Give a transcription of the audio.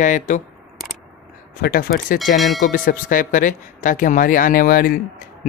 आए तो फटाफट से चैनल को भी सब्सक्राइब करें ताकि हमारी आने वाली।